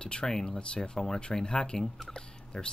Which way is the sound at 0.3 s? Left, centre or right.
Centre.